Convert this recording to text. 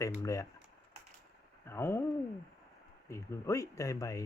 ต็มเลยอะ เอา อีกรุ่นเอ้ย ได้ใบ